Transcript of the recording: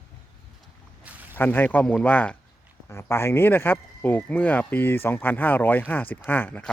ท่านให้ข้อมูลว่า ป่าแห่งนี้นะครับปลูกเมื่อปี 2555 นะครับ